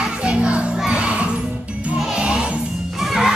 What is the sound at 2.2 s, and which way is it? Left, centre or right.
Music, centre.